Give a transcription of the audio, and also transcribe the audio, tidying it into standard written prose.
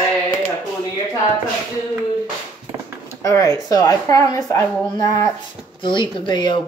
Hey, Hakuna, your top dude. All right, so I promise I will not delete the video.